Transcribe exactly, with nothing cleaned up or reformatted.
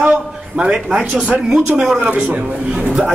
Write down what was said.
Me ha, me ha hecho ser mucho mejor de lo que soy.